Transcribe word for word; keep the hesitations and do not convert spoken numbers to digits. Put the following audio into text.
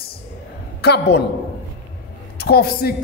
Carbon twelve six.